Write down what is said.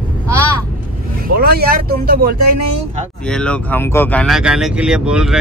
हाँ। बोलो यार, तुम तो बोलता ही नहीं। ये लोग हमको गाना गाने के लिए बोल रहे।